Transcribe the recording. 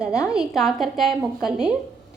కదా, ఈ కాకరకాయ ముక్కల్ని.